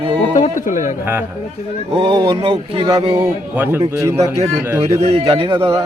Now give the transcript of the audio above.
পড়তে পড়তে চলে যায়। হ্যাঁ। ও অন্য কিভাবে ও হুটুক বছর দুয়েক মতন চিন্তা কে ধরে স্কুলে দেয় জানি না দাদা।